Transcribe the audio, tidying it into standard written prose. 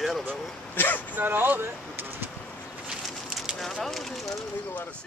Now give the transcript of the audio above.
Seattle, don't we? Not all of it. Not all of it. I don't need a lot of.